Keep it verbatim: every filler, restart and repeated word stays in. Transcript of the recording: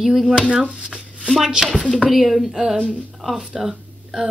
Viewing right now. I might check for the video um, after.